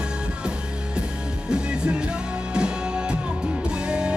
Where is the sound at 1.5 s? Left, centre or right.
Centre.